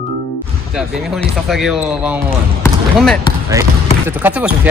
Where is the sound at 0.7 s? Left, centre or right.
Centre.